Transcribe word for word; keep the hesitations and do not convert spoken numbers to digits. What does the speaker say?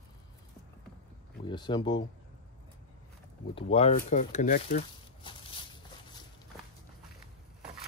We assemble with the wire cut connector.